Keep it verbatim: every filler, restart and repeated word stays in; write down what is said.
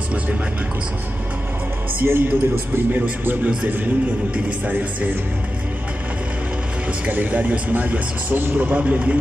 Matemáticos, siendo de los primeros pueblos del mundo en utilizar el cero. Los calendarios mayas son probablemente